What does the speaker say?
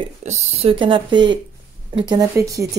Ce canapé, le canapé qui était